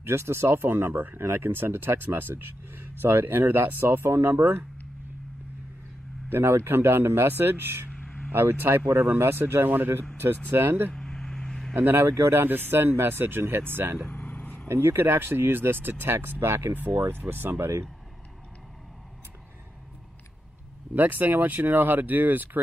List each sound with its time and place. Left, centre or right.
0.0 s speech: right
6.2 s speech: right
7.9 s a sound: centre
8.3 s speech: right
9.0 s speech: right
10.9 s vehicle: centre
11.7 s speech: right
12.1 s speech: right
12.4 s speech: right
14.0 s vehicle: left
14.7 s speech: right
20.9 s speech: right